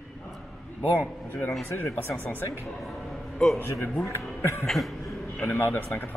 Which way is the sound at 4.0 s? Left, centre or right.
Left.